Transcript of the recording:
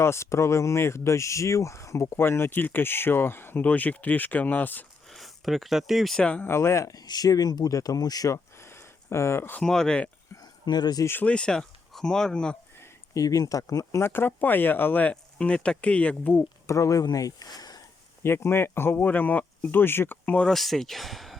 Час проливних дощів. Буквально тільки що дощик трішки в нас прекратився, але ще він буде, тому що хмари не розійшлися, хмарно, і він так накрапає, але не такий, як був проливний. Як ми говоримо, дощик моросить.